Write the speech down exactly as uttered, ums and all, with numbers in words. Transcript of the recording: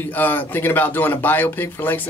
Uh, thinking about doing a biopic for Langston.